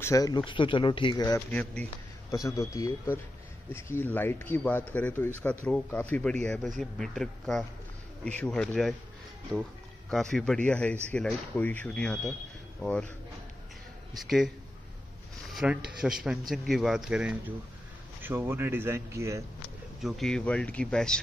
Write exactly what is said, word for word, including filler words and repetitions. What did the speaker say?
है। लुक्स तो चलो ठीक है, अपनी अपनी पसंद होती है, पर इसकी लाइट की बात करें तो इसका थ्रो काफ़ी बढ़िया है। बस ये मीटर का इशू हट जाए तो काफ़ी बढ़िया है इसकी लाइट, कोई इशू नहीं आता। और इसके फ्रंट सस्पेंशन की बात करें जो शोवो ने डिज़ाइन किया है, जो कि वर्ल्ड की बेस्ट।